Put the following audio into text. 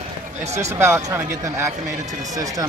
It's just about trying to get them acclimated to the system.